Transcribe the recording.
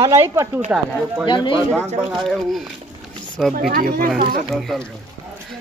ही पर टूटल है। प्रधान बनाए। सब वीडियो बनाने।